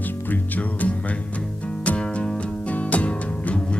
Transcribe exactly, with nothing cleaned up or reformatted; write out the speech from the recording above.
Preacher man.